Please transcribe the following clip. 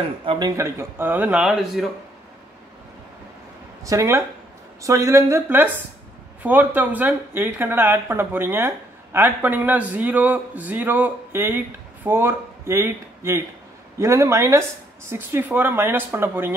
அப்படின்னு கிடைக்கும். அதாவது 4 0. சரிங்களா? ஸோ இதுலேருந்து ப்ளஸ் 4800 ஆட் பண்ண போகிறீங்க. ஆட் பண்ணிங்கன்னா 0 0 8 4 8 8. இதுலேருந்து மைனஸ் 64 மைனஸ் பண்ண போகிறீங்க.